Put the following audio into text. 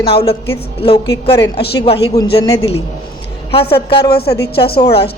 नाव नक्कीच लौकिक करेन, अशी ग्वाही गुंजनने दिली. हा सत्कार व सदिच्छा सोहळा.